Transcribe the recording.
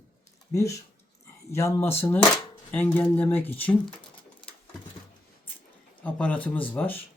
Bir yanmasını engellemek için aparatımız var.